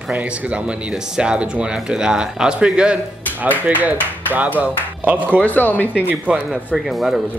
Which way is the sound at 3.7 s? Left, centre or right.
Right.